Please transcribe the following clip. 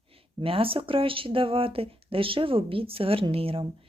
М'ясо краще давати лише в обід з гарниром.